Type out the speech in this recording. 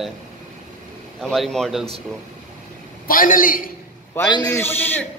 हमारी मॉडल्स को। Finally.